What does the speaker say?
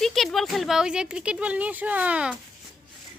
Cricket ball খেলবা, ওই যে ক্রিকেট বল নিয়ে এসো।